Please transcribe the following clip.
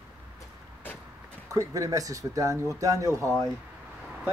Quick video message for Daniel. Daniel, hi.